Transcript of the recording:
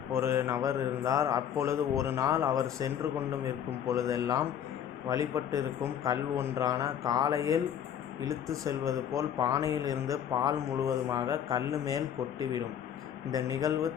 ஒரு நபர் இருந்தார். அப்பொழுது ஒரு நாள் அவர் சென்று கொண்டும் இருக்கும் பொழுதெல்லாம் வழிபட்டிருக்கும் கல் ஒன்றான காலையில் இழுத்து செல்வது போல் பானையில் இருந்து பால் முழுவதுமாக கல் மேல் கொட்டிவிடும். இந்த நிகழ்வு.